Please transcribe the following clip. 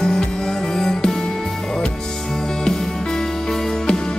Corazón.